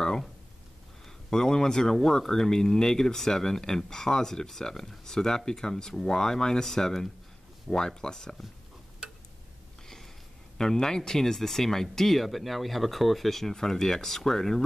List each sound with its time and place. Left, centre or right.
1.0 s speech: centre
10.6 s speech: centre